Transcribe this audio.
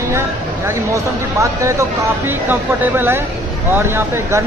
है। यहाँ की मौसम की बात करें तो काफ़ी कंफर्टेबल है और यहाँ पे गर्मी।